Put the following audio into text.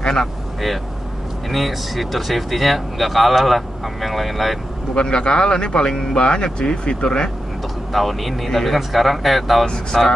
Enak. Iya. Ini fitur safety-nya nggak kalah lah sama yang lain-lain. Bukan nggak kalah, ini paling banyak sih fiturnya untuk tahun ini. Tapi kan sekarang tahun.